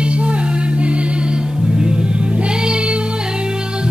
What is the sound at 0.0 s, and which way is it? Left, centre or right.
Music, right.